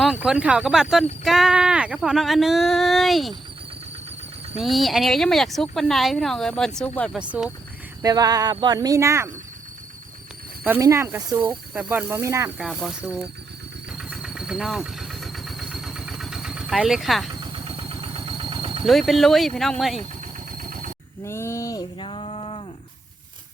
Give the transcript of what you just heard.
องคนเขาก็บาดต้นกล้าก็พอน้องอเนย นี่อันนี้ก็ยังไม่อยากซุกปันไดพี่น้องเอ้ยบอนซุกบอนบ่ซุกแบบว่าบอนมีน้ำ บอนมีน้ำก็ซุก แต่บอนบ่มีน้ำก็บ่ซุก พี่น้อง ไปเลยค่ะ ลุยเป็นลุยพี่น้องเมื่อนี้ นี่พี่น้อง